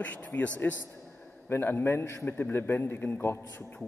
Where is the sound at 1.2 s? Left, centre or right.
Left.